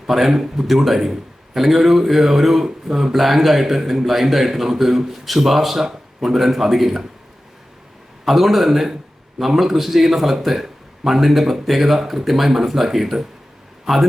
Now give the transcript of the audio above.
പറയാൻ ബുദ്ധിമുട്ടായിരിക്കും. അല്ലെങ്കിൽ ഒരു ബ്ലാങ്ക് ആയിട്ട് അല്ലെങ്കിൽ ബ്ലൈൻഡായിട്ട് നമുക്കൊരു ശുപാർശ കൊണ്ടുവരാൻ സാധിക്കില്ല. അതുകൊണ്ട് തന്നെ നമ്മൾ കൃഷി ചെയ്യുന്ന സ്ഥലത്തെ മണ്ണിന്റെ പ്രത്യേകത കൃത്യമായി മനസ്സിലാക്കിയിട്ട്.